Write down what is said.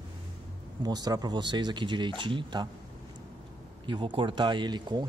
Vou mostrar pra vocês aqui direitinho, tá? E eu vou cortar ele com